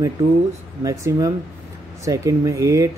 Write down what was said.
में 2 maximum, second में 8।